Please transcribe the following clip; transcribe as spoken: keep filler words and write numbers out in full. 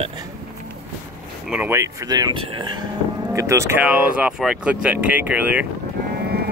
I'm gonna wait for them to get those cows off where I clicked that cake earlier.